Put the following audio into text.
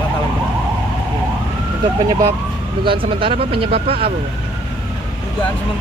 Alat berat. Untuk penyebab dugaan sementara Pak, penyebab Pak apa, Pak? Dugaan sementara.